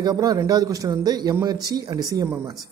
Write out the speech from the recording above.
அதுக்கப்புறம் ரெண்டாவது கொஸ்டின் வந்து MHC and CMMS.